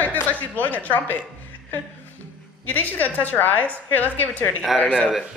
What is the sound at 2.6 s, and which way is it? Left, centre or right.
A woman's voice, left.